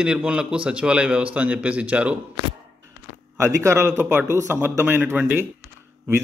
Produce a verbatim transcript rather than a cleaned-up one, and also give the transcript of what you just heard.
నిర్మూలనకు సచివాలయ వ్యవస్థ అని చెప్పేసి ఇచ్చారు. అధికారాలతో పాటు సమర్థమైనటువంటి.